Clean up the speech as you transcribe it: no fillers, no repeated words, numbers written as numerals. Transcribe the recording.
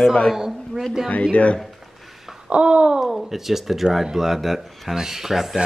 Hey, buddy. All red down here. How you doing? Oh. It's just the dried blood that kind of crept